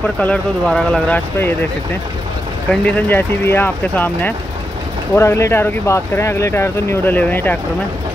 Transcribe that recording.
पर कलर तो दोबारा का लग रहा है इस पर, ये देख सकते हैं। कंडीशन जैसी भी है आपके सामने है। और अगले टायरों की बात करें, अगले टायर तो न्यू डले हुए हैं ट्रैक्टर में।